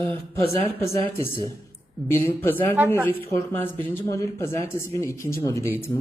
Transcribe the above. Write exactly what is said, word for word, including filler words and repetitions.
Pazar, pazartesi. Birin, pazar günü Rift Korkmaz birinci modül, pazartesi günü ikinci modül eğitimi.